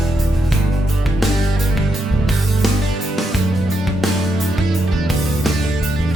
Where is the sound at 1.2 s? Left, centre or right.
Centre.